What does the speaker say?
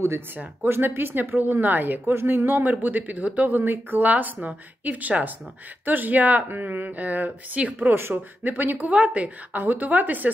Відбудеться, кожна пісня пролунає, кожний номер буде підготовлений класно і вчасно. Тож я всіх прошу не панікувати, а готуватися.